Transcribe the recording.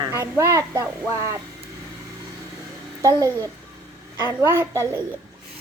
อ่านว่าตวาด ตะเลิด อ่านว่าตะเลิด